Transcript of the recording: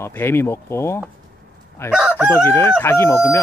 뱀이 먹고, 아니, 구더기를 닭이 먹으면.